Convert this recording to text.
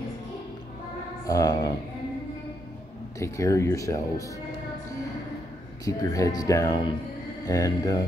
Take care of yourselves. Keep your heads down, and